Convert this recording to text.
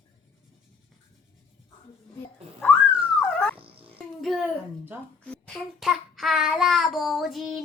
앉아. 산타 할아버지.